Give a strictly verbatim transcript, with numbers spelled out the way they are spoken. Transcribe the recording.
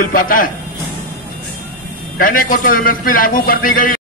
मिल पाता है। कहने को तो M S P लागू कर दी गई।